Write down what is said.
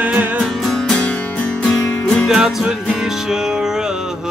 Who doubts what he's sure of?